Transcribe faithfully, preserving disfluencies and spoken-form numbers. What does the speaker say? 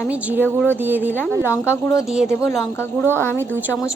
আমি জিরে গুঁড়ো দিয়ে দিলাম, লঙ্কা গুঁড়ো দিয়ে দেবো। লঙ্কা গুঁড়ো আমি দু চামচ।